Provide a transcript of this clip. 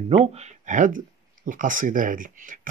منه هاد القصيدة هذه.